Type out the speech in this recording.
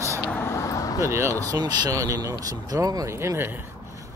Bloody hell, the sun's shining nice and bright, isn't it?